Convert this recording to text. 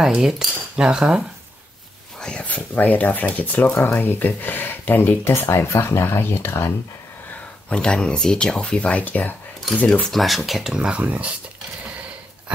Nachher, weil ihr da vielleicht jetzt lockerer häkelt, dann legt das einfach nachher hier dran. Und dann seht ihr auch, wie weit ihr diese Luftmaschenkette machen müsst.